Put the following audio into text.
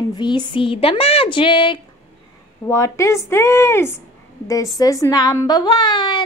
We see the magic. What is this? This is number 1.